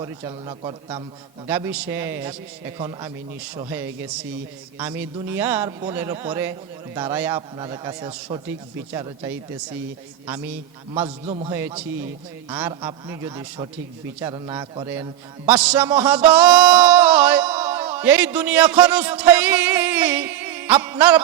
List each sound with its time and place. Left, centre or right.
0.0 s a man's voice: centre
10.9 s a man's voice: centre